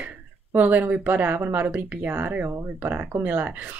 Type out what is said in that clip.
Ono to jenom vypadá, on má dobrý PR, jo, vypadá jako milé.